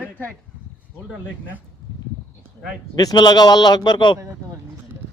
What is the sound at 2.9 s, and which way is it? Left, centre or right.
A man's voice, left.